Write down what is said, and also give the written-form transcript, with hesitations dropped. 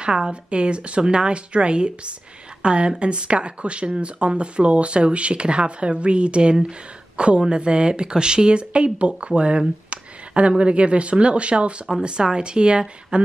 Have is some nice drapes and scatter cushions on the floor so she can have her reading corner there, because she is a bookworm. And then we're going to give her some little shelves on the side here, and